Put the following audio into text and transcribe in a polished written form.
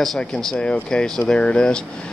Guess I can say okay, so there it is.